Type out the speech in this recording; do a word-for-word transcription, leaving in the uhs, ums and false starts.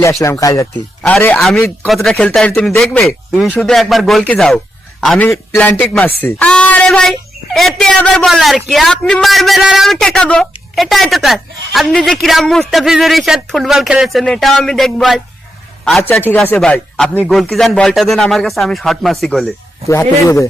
আসলাম কাল রাতে। আরে আমি কতটা খেলতে পারি তুমি দেখবে, তুমি শুধু একবার গোলকে যাও, আমি প্ল্যান্টিক মারছি। আরে ভাই, এতে আবার বলার কি, আপনি মারবেন আর আমি ঠেকাবো, এটাই তো কাজ। আপনি যে কিরাম মুস্তাফিজুরের সাথে ফুটবল খেলেছেন এটাও আমি দেখবো আজ। আচ্ছা ঠিক আছে ভাই, আপনি গোলকি যান, বলটা দেন আমার কাছে, আমি শট মারছি গোলে। তুই হাতে দিয়ে দে।